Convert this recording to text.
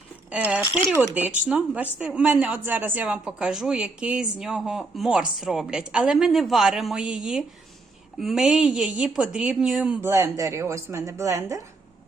Періодично, бачите, у мене от зараз я вам покажу, який з нього морс роблять. Але ми не варимо її, ми її подрібнюємо в блендері. Ось у мене блендер.